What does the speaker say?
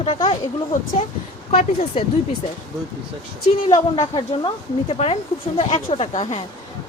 টাকা। এগুলো হচ্ছে কয় পিস আছে? দুই পিসের। দুই পিস 100। চিনি লবণ রাখার জন্য নিতে পারেন, খুব সুন্দর, 100 টাকা। হ্যাঁ।